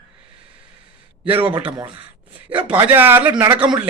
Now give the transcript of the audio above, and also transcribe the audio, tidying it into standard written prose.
எருவப்பட்ட மோளா. ஏன்னா பஜாரில் நடக்க முடியல.